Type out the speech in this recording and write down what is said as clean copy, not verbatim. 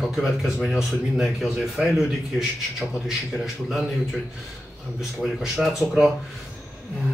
A következmény az, hogy mindenki azért fejlődik, és a csapat is sikeres tud lenni, úgyhogy nagyon büszke vagyok a srácokra.